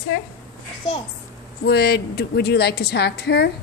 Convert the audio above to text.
Her? Yes. Would you like to talk to her?